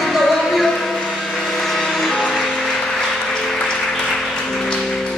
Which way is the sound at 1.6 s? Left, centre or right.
Centre.